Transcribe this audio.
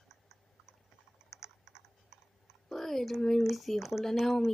เฮ้ยทำไมมีสี่คนแล้วในห้องมี